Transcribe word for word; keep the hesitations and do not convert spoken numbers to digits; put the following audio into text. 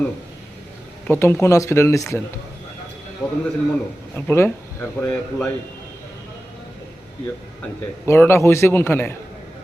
প্রথম কোন হসপিটাল নিছিলেন? প্রথম গেছেন মনু। তারপরে? এরপরে কুলাই ইয়ে আনছে। ঘটনাটা হয়েছে কোনখানে?